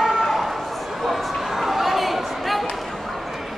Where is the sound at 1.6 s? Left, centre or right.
Centre.